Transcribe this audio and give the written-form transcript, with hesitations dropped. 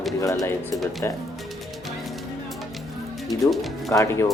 ಸಾಮಗ್ರಿಗಳೆಲ್ಲ ಇಲ್ಲಿ ಸಿಗುತ್ತೆ. ಇದು ಘಾಟಿಗೆ.